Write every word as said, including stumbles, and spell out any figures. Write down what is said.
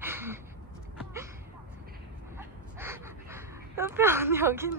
은평 언니 여기.